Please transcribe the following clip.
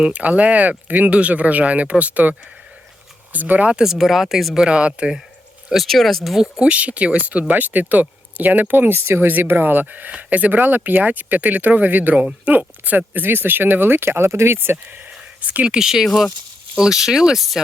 Але він дуже врожайний. Просто збирати, збирати і збирати. Ось вчора з двох кущиків, ось тут, бачите, то я не повністю його зібрала. Я зібрала 5 5-літрове відро. Ну, це, звісно, що невелике, але подивіться, скільки ще його лишилося.